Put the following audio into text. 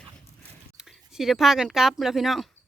สิได้พากันกลับแล้วพี่น้อง